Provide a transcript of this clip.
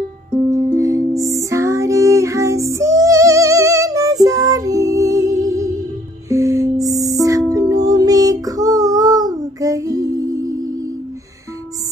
सारे हसी नजारे सपनों में खो गई।